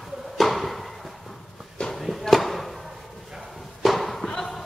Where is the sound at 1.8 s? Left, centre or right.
Centre.